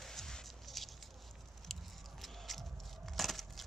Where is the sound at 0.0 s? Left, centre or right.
Centre.